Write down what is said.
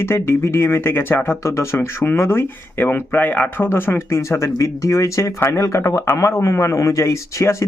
ডিবিডিএমএতে গেছে 78.02 এবং প্রায় 18.37-এর বৃদ্ধি হয়েছে। Final cut off আমার অনুমান অনুযায়ী 86।